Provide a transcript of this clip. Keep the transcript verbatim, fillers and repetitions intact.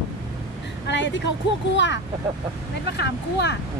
อะไรที่เขาคั่วคั่วเม็ดมะขามคั่ว